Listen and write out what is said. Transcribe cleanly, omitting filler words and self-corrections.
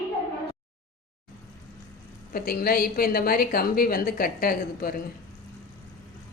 பார்த்தீங்களா? இப்போ இந்த மாதிரி கம்பி வந்து கட் ஆகுது பாருங்கள்.